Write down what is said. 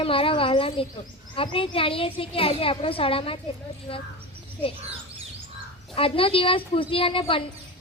મારા વહાલા મિત્રો, આપણે જાણીએ છીએ કે આજે આપણો શાળામાં છેલ્લો દિવસ છે. આજનો દિવસ ખુશી અને